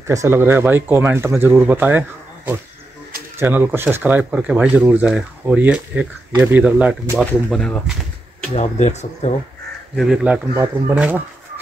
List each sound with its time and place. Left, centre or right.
0.0 s speech: centre
8.5 s speech: left
9.9 s speech: centre